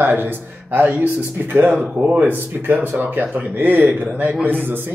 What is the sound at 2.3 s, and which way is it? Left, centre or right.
Speech, right.